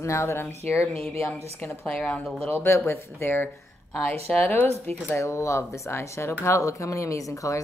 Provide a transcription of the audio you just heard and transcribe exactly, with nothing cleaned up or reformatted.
Now that I'm here, maybe I'm just gonna play around a little bit with their eyeshadows because I love this eyeshadow palette. Look how many amazing colors.